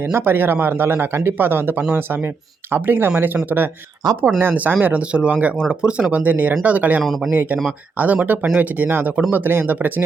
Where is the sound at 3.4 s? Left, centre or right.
Right.